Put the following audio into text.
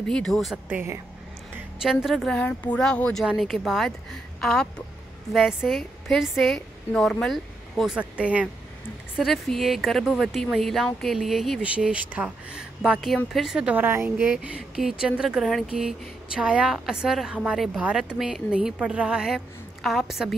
भी धो सकते हैं। चंद्र ग्रहण पूरा हो जाने के बाद आप वैसे फिर से नॉर्मल हो सकते हैं। सिर्फ ये गर्भवती महिलाओं के लिए ही विशेष था। बाकी हम फिर से दोहराएंगे कि चंद्र ग्रहण की छाया असर हमारे भारत में नहीं पड़ रहा है। आप सभी।